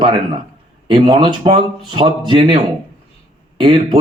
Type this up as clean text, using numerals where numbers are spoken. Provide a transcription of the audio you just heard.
পারেন না। এই মনোজ পন্ত সব জেনেও এর।